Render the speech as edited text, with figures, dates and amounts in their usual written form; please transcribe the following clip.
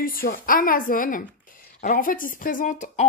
Sur Amazon. Alors en fait, il se présente en